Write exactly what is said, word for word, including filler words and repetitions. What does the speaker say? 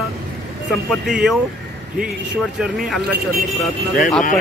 संपत्ती येवो ही ईश्वरचरणी, अल्लाचरणी प्रार्थना. आपण.